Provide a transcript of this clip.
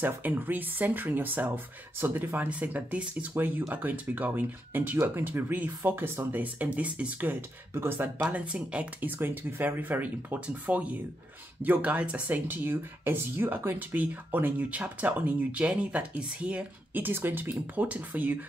And recentering yourself. So the divine is saying that this is where you are going to be going, and you are going to be really focused on this, and this is good because that balancing act is going to be very, very important for you. Your guides are saying to you, as you are going to be on a new chapter, on a new journey that is here, it is going to be important for you.